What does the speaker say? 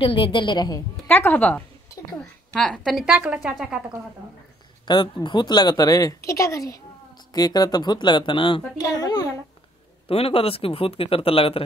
दे देले रहे। का कहब? ठीक बा। हाँ, तनी ताकला चाचा का त कहत। का भूत लागत रे? के का करे? के करत भूत लागत ना? बतियाला बतियाला। तू ना कहतस कि भूत के करता लागत रहे।